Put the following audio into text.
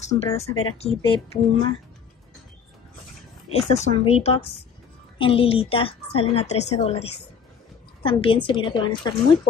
Acostumbradas a ver aquí de Puma. Estas son Reeboks en Lilita, salen a $13. También se mira que van a estar muy